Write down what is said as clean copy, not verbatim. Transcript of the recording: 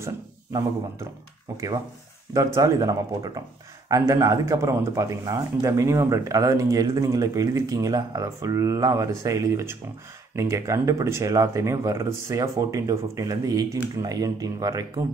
நமக்கு வந்துடும். ஓகேவா? That's all. இதை நம்ம போட்டுட்டோம். அண்ட் then அதுக்கப்புறம் வந்து பார்த்தீங்கன்னா இந்த மினிமம் ரேட், அதாவது நீங்கள் எழுதுனீங்களா, இப்போ எழுதிருக்கீங்களா, அதை ஃபுல்லாக வரிசையாக எழுதி வச்சுக்கோங்க. நீங்கள் கண்டுபிடிச்ச எல்லாத்தையுமே வரிசையாக 14 to 15லேருந்து 18 to 19 வரைக்கும்.